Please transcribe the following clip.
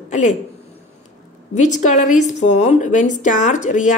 അല്ലേ? Which colour is formed when starch